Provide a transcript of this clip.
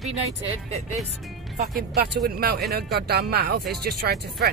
Be noted that this fucking butter wouldn't melt in her goddamn mouth. It's just trying to threaten.